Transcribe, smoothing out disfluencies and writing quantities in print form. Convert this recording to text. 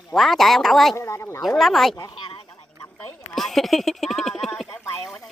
Quá trời ông cậu ơi, dữ lắm rồi.